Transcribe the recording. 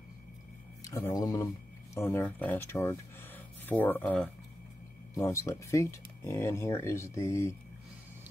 I have an aluminum on there, fast charge for non-slip feet. And here is the